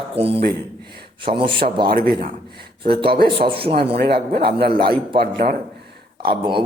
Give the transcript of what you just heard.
কমবে, সমস্যা বাড়বে না। তবে সবসময় মনে রাখবেন, আপনার লাইফ পার্টনার।